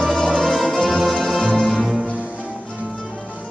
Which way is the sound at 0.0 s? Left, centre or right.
Centre.